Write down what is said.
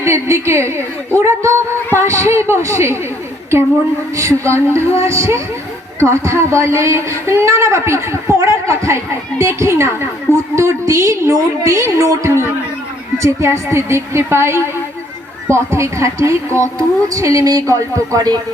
দিকে, ওরা তো পাশেই বসে, কেমন সুগন্ধ আসে, কথা বলে। না না বাপি, পড়ার কথাই দেখি না, উত্তর দিই, নোট দিই, নোট নিই। যেতে আসতে দেখতে পাই পথে ঘাটে কত ছেলে মেয়ে গল্প করে।